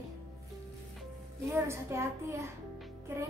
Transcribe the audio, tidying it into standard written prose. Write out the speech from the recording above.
Jadi harus hati-hati ya. Kirain.